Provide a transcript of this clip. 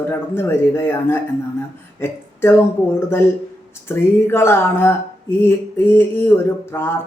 തുടർന്ന് വരികയാണ് എന്നാണ്. ഏറ്റവും കൂടുതൽ സ്ത്രീകളാണ് ഈ ഒരു.